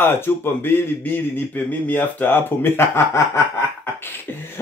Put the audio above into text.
Chupa mbili bili nipe mimi after hapo.